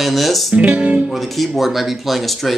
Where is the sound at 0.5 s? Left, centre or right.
Right.